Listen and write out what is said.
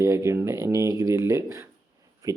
ആക്കിയിട്ടുണ്ട്. ഇനി ഈ ഗ്രില്ല്.